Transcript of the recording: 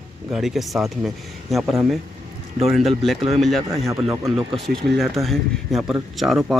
गाड़ी के साथ में। यहाँ पर हमें door handle black colour में मिल जाता है। यहाँ पर लॉक अनलॉक का स्विच मिल जाता है। यहाँ पर चारों पावर।